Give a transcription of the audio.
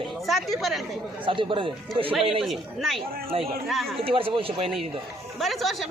सातवीपर्यंत. सातवीपर्यंत आहे. तिथं शिपाई नाही आहे? नाही. नाही का? हा. किती वर्षापासून शिपाई नाही तिथं? बरेच वर्ष.